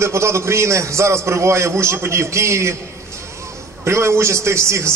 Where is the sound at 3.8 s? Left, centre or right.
Right.